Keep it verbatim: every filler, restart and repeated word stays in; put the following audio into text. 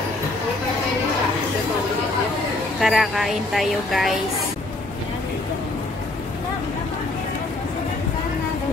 Tara, kain tayo guys.